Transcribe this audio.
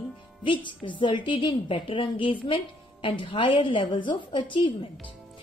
which resulted in better engagement and higher levels of achievement.